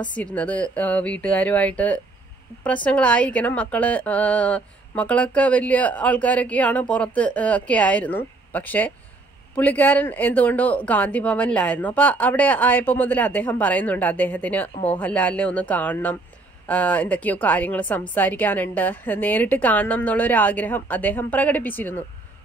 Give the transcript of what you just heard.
താമസിച്ചിരുന്നത്. വീട്ടുകാരുമായിട്ട് പ്രശ്നങ്ങളായിരിക്കണം. മക്കളൊക്കെ വലിയ ആൾക്കാരൊക്കെയാണ്, പുറത്ത് ഒക്കെ ആയിരുന്നു. പക്ഷേ പുള്ളിക്കാരൻ എന്തുകൊണ്ടോ ഗാന്ധി ഭവനിലായിരുന്നു. അപ്പോൾ അവിടെ ആയപ്പോൾ മുതൽ അദ്ദേഹം പറയുന്നുണ്ട് അദ്ദേഹത്തിന് മോഹൻലാലിനെ ഒന്ന് കാണണം, എന്തൊക്കെയോ കാര്യങ്ങൾ സംസാരിക്കാനുണ്ട്, നേരിട്ട് കാണണം എന്നുള്ളൊരു ആഗ്രഹം അദ്ദേഹം പ്രകടിപ്പിച്ചിരുന്നു.